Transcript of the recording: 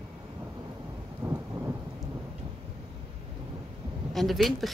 En de wind begint.